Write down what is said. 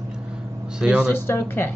See, it's just okay.